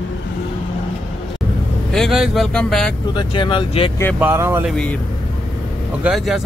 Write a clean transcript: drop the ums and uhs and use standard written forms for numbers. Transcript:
Hey guys, welcome back to the channel JK 12 वाले वीर। और guys, जैसा